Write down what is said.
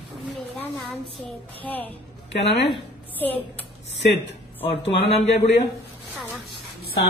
मेरा नाम सेठ है। क्या नाम है? सेठ। सेठ। और तुम्हारा नाम क्या है गुड़िया? सारा।